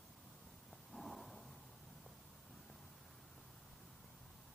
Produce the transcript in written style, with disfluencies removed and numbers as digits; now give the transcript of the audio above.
(no speech)